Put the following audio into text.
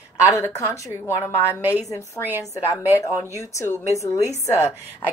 Out of the country, one of my amazing friends that I met on YouTube, Miss Lisa. I